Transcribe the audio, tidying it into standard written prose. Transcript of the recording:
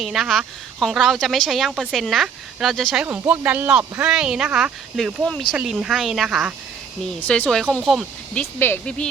นะคะ ของเราจะไม่ใช้ยางเปอร์เซ็นต์นะ เราจะใช้ของพวกดันลอปให้นะคะ หรือพวกมิชลินให้นะคะ นี่สวยๆ คมๆ ดิสเบรกพี่ๆ